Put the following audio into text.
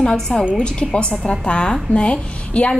De saúde que possa tratar, né? E a